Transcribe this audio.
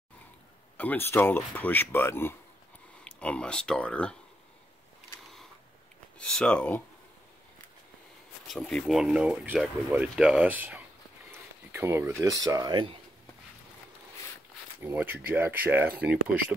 I've installed a push button on my starter. So, some people want to know exactly what it does. You come over this side, you want your jackshaft, and you push the